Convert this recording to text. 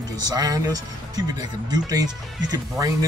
Designers, people that can do things. You can bring them.